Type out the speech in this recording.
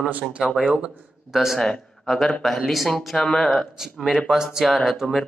संख्याओं का योग 10 है। अगर पहली संख्या में मेरे पास 4 है तो मेरे